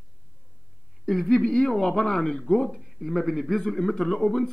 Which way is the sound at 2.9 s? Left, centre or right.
Centre.